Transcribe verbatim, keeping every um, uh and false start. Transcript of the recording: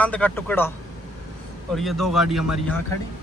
चांद का टुकड़ा। और ये दो गाड़ी हमारी यहाँ खड़ी।